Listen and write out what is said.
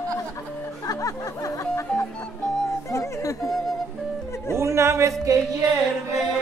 Una vez que hierve.